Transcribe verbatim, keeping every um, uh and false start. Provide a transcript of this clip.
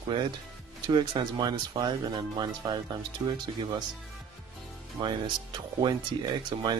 Squared. two x times minus five, and then minus five times two x will give us minus twenty x, so minus